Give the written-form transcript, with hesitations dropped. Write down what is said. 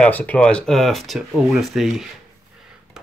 Power supply is earthed to all of the